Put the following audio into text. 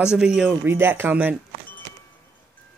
Pause the video, read that comment.